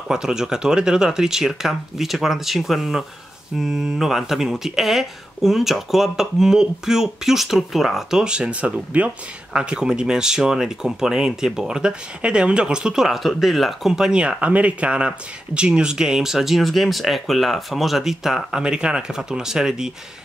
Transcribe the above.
4 giocatori, della durata di circa, dice, 45-90 minuti. È un gioco più strutturato, senza dubbio, anche come dimensione di componenti e board, ed è un gioco strutturato della compagnia americana Genius Games. La Genius Games è quella famosa ditta americana che ha fatto una serie di